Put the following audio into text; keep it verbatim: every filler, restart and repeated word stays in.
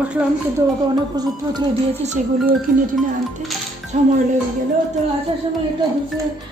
বসলাম, কিন্তু ওকে অনেক ওষুধপত্র দিয়েছে, সেগুলিও কিনে টিনে আনতে সময় লেগে গেল। তো আসার সময় একটা জুসের।